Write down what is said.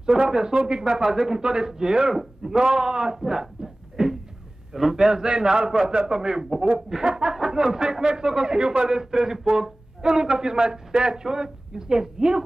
O senhor já pensou o que vai fazer com todo esse dinheiro? Nossa! Eu não pensei em nada, porque eu até tô meio bobo. Não sei como é que o senhor conseguiu fazer esses 13 pontos. Eu nunca fiz mais que 7, 8. E vocês viram?